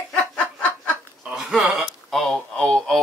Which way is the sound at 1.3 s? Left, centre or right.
Centre.